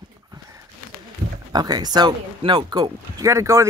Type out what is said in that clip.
Okay, so, no, go. You got to go to